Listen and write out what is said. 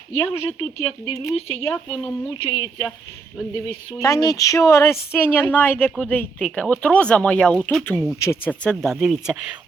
Я вже тут як дивлюся, як воно мучається. Вон, дивись, своїми. Та нічого, растіння найде куди йти. От роза моя отут мучиться, це да, дивіться.